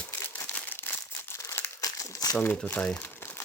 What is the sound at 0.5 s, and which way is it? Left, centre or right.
Crumpling, left.